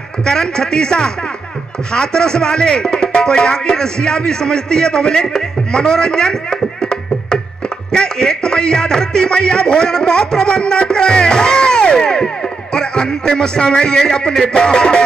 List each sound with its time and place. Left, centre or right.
0.2 s music: centre
1.9 s speech: centre
7.9 s music: centre